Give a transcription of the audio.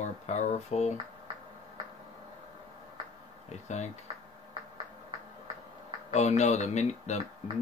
More powerful, I think. Oh no, the